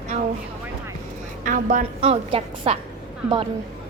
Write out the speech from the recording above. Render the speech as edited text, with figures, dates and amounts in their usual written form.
เอาบอลออกจากสระบอล